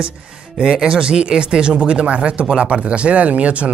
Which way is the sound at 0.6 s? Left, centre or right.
Centre.